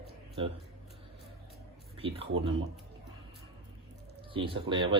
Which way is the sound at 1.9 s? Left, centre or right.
Centre.